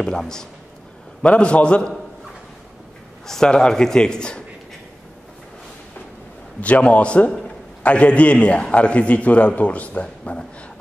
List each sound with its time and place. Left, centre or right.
0.0 s a man's voice: centre
1.2 s a man's voice: left
3.3 s a man's voice: centre
6.6 s a man's voice: left